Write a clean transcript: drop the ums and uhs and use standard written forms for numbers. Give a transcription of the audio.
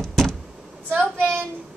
It's open.